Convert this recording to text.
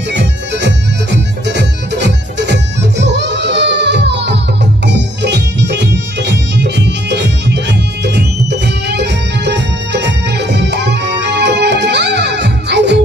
(no speech)